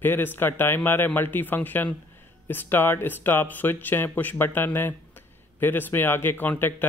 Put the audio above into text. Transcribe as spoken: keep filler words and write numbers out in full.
फिर इसका टाइमर है, multi function, start stop switch है, पुश बटन है। फिर इसमें आगे कॉन्टैक्ट।